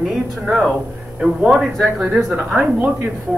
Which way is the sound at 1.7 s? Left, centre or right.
Centre.